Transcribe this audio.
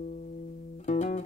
(no speech)